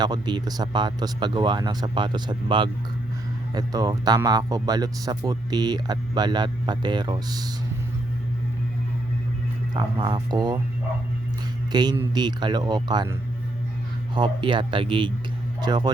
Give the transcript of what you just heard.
Ako dito, sapatos, paggawa ng sapatos at bag. Ito, tama ako, balot sa puti at balat Pateros. Tama ako. Candy, Caloocan. Hopia, Taguig. Chocolate.